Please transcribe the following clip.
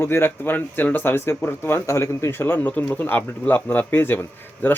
দিয়ে রাখতে পারেন, চ্যানেলটা সাবস্ক্রাইব করে রাখতে পারেন, তাহলে কিন্তু ইনশাল্লাহ নতুন নতুন আপডেটগুলো আপনারা পেয়ে যাবেন। যারা।